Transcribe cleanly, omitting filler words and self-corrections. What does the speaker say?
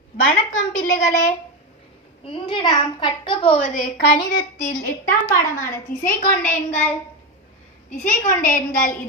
வணக்கம் பிள்ளைகளே, இன்று நாம் கற்க போவது கணிதத்தில் எட்டாம் பாடமான திசை கொண்ட எண்கள். திசை கொண்ட எண்கள்.